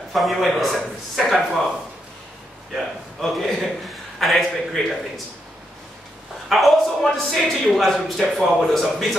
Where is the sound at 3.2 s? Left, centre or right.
Centre.